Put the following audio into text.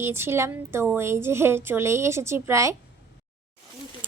দিয়েছিলাম, তো এই যে চলেই এসেছি প্রায়।